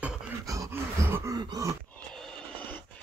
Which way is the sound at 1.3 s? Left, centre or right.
Right.